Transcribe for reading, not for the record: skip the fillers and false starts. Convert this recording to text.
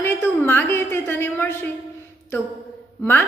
અને તું માગે તે તને મળશે. તો મા.